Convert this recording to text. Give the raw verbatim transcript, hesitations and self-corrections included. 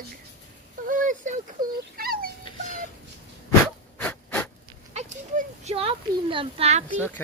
Oh, it's so cool. Hi, Ladybug. I keep on dropping them, Papi. It's okay.